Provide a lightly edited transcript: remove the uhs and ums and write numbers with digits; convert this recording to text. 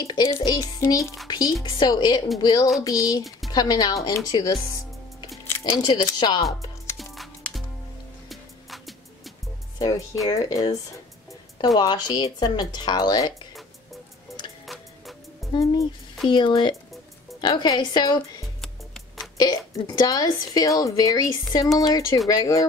Is a sneak peek, so it will be coming out into the shop. So here is the washi. It's a metallic. Let me feel it. Okay, so it does feel very similar to regular